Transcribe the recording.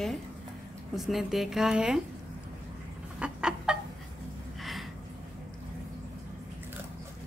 उसने देखा है।